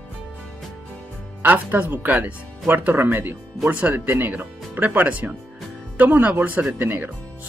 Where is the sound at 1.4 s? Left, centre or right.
Right.